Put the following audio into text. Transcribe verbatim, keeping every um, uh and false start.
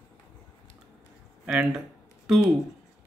and two.